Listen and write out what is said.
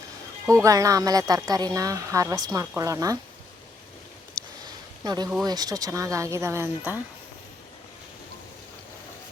ಹೂಗಳನ್ನ ಆಮೇಲೆ ತರಕಾರಿನ ಹಾರ್ವೆಸ್ಟ್ ಮಾಡ್ಕೊಳ್ಳೋಣ. ನೋಡಿ, ಹೂವು ಎಷ್ಟು ಚೆನ್ನಾಗಾಗಿದ್ದಾವೆ ಅಂತ.